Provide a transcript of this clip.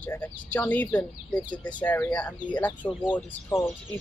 John Evelyn lived in this area and the electoral ward is called